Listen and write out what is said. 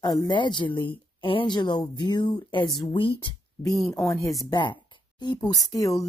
Allegedly, Angelo viewed as wheat being on his back. People still